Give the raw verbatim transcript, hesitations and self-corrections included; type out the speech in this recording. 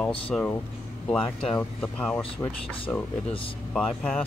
Also blacked out the power switch so it is bypassed.